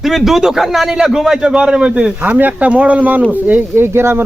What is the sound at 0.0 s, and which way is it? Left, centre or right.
A man's voice, centre.